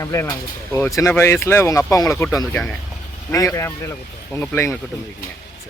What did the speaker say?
என் பிள்ளைகளை நான் கூப்பிட்டு. ஓ, சின்ன வயசில் உங்கள் அப்பா உங்களை கூப்பிட்டு வந்திருக்காங்க. நீங்கள் என் பிள்ளைகளை கூப்பிட்டு. உங்கள் பிள்ளைங்களை கூப்பிட்டு வந்திருக்கீங்க. சரி.